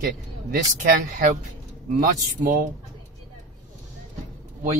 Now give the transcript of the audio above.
Okay, this can help much more when